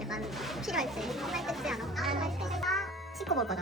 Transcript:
약간 필요할 때 할 때 않아? 씻고 볼 거죠.